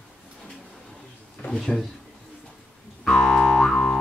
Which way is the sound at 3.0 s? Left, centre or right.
Centre.